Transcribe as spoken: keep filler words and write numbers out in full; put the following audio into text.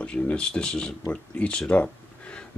And this, this is what eats it up.